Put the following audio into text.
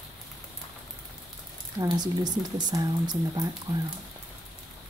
And as you listen to the sounds in the background,